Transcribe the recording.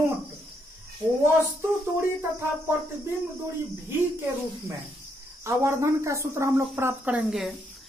Note, वस्तु दूरी तथा प्रतिबिंब दूरी भी के रूप में आवर्धन का सूत्र हम लोग प्राप्त करेंगे।